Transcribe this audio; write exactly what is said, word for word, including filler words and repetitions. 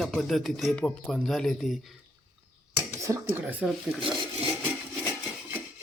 पद्धतीत हे पॉपकॉर्न झाले ते. सरक तिकडं, सरक तिकडं.